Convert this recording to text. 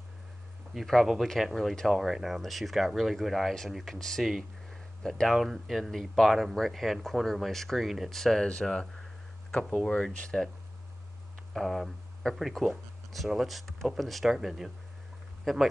You probably can't really tell right now unless you've got really good eyes and you can see that down in the bottom right hand corner of my screen it says a couple words that are pretty cool. So let's open the start menu. It might